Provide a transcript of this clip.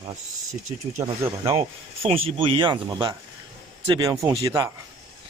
啊，就降到这吧。然后缝隙不一样怎么办？这边缝隙大。